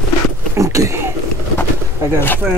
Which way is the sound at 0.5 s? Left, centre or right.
Right.